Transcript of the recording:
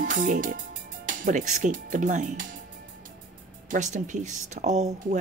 Created, but escaped the blame. Rest in peace to all who